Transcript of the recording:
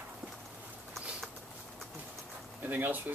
Anything else for